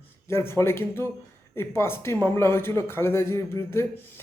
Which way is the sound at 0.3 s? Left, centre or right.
Left.